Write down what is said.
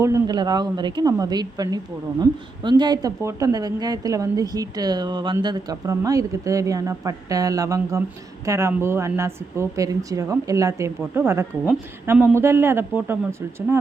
Golden colour ஆகும் வரைக்கும் நம்ம வெயிட் பண்ணி போடணும். வெங்காயத்தை போட்டு அந்த வெங்காயத்தில் வந்து ஹீட்டு வந்ததுக்கப்புறமா இதுக்கு தேவையான பட்டை, லவங்கம், கிராம்பு, அன்னாசிப்பூ, பெருஞ்சீரகம் எல்லாத்தையும் போட்டு வதக்குவோம். நம்ம முதல்ல அதை போட்டோம்னு சொல்லி சொன்னால்.